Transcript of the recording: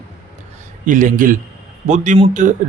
ഇല്ലെങ്കിൽ ബുദ്ധിമുട്ട്.